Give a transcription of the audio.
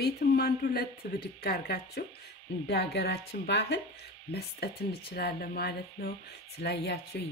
ቤትም አንድ ሁለት ብድግ አድርጋችሁ እንደ ሀገራችን ባህል መስጠት እንችላለን ማለት ነው። ስላያችሁ።